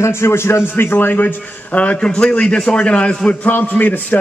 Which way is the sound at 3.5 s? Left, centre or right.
Left.